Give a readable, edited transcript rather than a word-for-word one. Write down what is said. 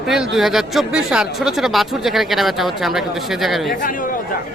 April 2024। আর ছোট ছোট বাছুর যেখানে কেনা বেচা হচ্ছে আমরা কিন্তু সে জায়গায় রয়েছি।